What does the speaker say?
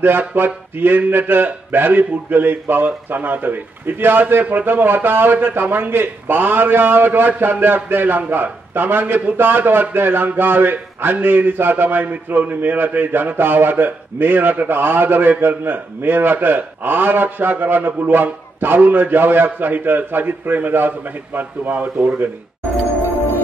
ඡන්දයක්වත් තියෙන්නට බැරි පුද්ගලයෙක් බව සනාථ වේ. ඉතිහාසයේ ප්‍රථම වතාවට තමන්ගේ භාර්යාවටවත් ඡන්දයක් නෑ ලංකාවේ. තමන්ගේ පුතාටවත් නෑ ලංකාවේ. අන්න ඒ නිසා තමයි මිත්‍රවරුනි මේ රටේ ජනතාව අද මේ රටට ආදරය කරන, මේ රට ආරක්ෂා කරන්න පුළුවන් තරුණ ජවයක් සහිත සජිත් ප්‍රේමදාස මැතිතුමාව තෝරගන්නේ.